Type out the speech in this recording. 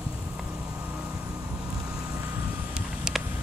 (no speech)